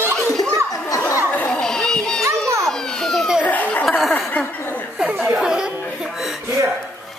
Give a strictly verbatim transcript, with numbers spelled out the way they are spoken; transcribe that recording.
Here.